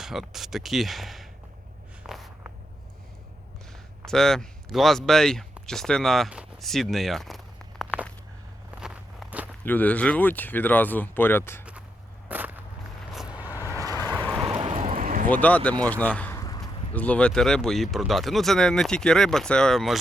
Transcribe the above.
От такі. Це Glass Bay, частина Сіднея. Люди живуть відразу поряд вода, де можна зловити рибу і продати. Ну, це не тільки риба, це може.